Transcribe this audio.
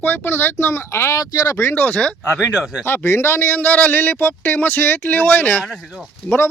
કોઈ પણ જાતનો આ અત્યારે ભીંડો છે. આ ભીંડો છે. આ ભીંડાની અંદર લીલી પોપટી મસી એટલી હોય ને. આ નથી જો. બરોબર.